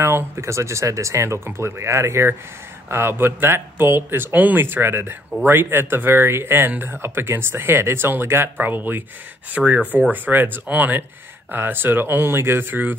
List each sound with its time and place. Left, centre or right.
0.0 s speech: right
9.6 s speech: centre